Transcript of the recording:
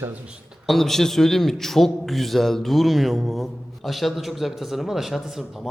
Olsun. Yalnız bir şey söyleyeyim mi? Çok güzel durmuyor mu? Aşağıda çok güzel bir tasarım var. Aşağı tasarım tamam.